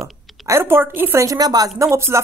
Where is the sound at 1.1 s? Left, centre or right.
Right.